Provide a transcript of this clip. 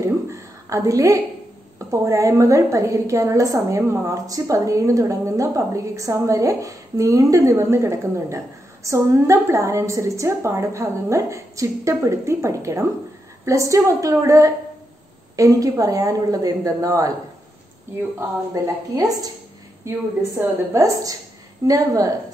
അതിലെ പോരായ്മകൾ പരിഹരിക്കാനുള്ള സമയം മാർച്ച് 17-ന് തുടങ്ങുന്ന പബ്ലിക് എക്സാം വരെ നീണ്ടു നിവർന്ന് കിടക്കുന്നുണ്ട്. സ്വന്തം പ്ലാൻ അനുസരിച്ച് പാഠഭാഗങ്ങൾ ചിട്ടപ്പെടുത്തി പഠിക്കണം. പ്ലസ് 2 മക്കളോട് എനിക്ക് പറയാനുള്ളത് എന്തെന്നാൽ, you are the luckiest, you deserve the best, never.